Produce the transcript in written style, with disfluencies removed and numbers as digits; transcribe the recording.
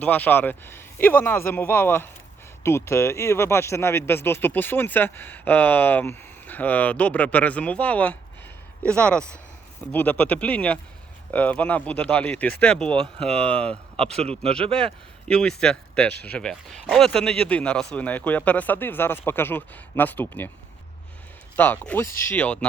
Два шари. І вона зимувала тут. І ви бачите, навіть без доступу сонця добре перезимувала. І зараз буде потепління, вона буде далі йти. Стебло абсолютно живе, і листя теж живе. Але це не єдина рослина, яку я пересадив. Зараз покажу наступні. Так, ось ще одна.